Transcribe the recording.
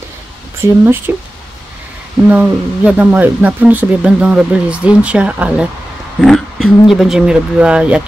Przyjemności. No wiadomo, na pewno sobie będą robili zdjęcia, ale nie będzie mi robiła.